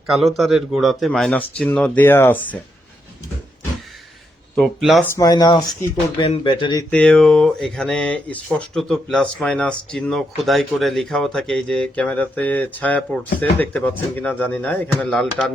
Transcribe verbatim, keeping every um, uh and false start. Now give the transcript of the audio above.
কালো তারের গোড়াতে মাইনাস চিহ্ন দেয়া আছে। তো প্লাস মাইনাস কি করবেন? ব্যাটারিতেও এখানে স্পষ্টত প্লাস মাইনাস চিহ্ন খোদাই করে লেখাও থাকে। এই যে ক্যামেরাতে ছায়া পড়ছে, দেখতে পাচ্ছেন কিনা জানি না, এখানে লাল।